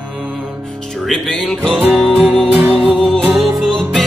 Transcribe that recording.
Stripping coal for the